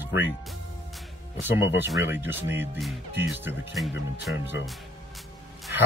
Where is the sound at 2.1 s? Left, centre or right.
Centre.